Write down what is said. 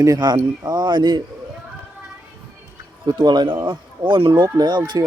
นิทานอันนี้ คือตัวอะไรนะโอ้ยมันลบแล้วชื่อ